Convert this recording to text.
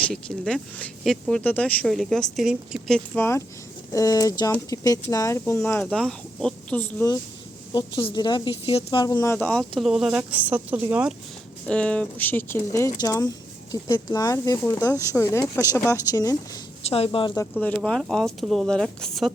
Şekilde. Evet, burada da şöyle göstereyim. Pipet var. Cam pipetler, bunlar da 30 lira bir fiyat var. Bunlar da altılı olarak satılıyor. Bu şekilde cam pipetler ve burada şöyle Paşabahçe'nin çay bardakları var. Altılı olarak satılıyor.